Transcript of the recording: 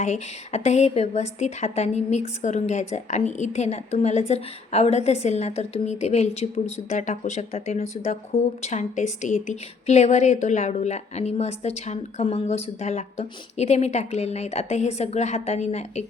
आहे. आता हे व्यवस्थित हाताने मिक्स करून घ्यायचं आणि इथे ना तुम्हाला जर आवडत असेल ना तर तुम्ही इथे वेलची पूडसुद्धा टाकू शकता, त्यानंसुद्धा खूप छान टेस्ट येते, फ्लेवर येतो लाडूला आणि मस्त छान खमंगसुद्धा लागतो. इथे मी टाकलेलं नाहीत. आता हे सगळं हाताने ना एक